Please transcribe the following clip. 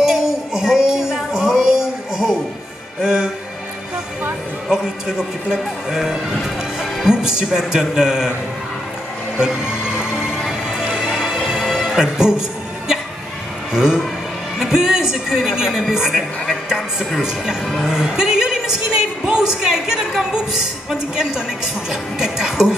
Ho, ho, ho, ho. Orrie, terug op je plek. Woeps, je bent een boze. Ja. Huh? Een beuze koningin bist. Een ganze beuze. Ja. Kunnen jullie misschien even boos kijken? Dan kan Woeps, want die kent daar niks van. Ja, kijk daar.